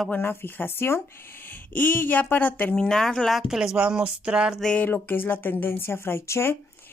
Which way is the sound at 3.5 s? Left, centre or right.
Centre.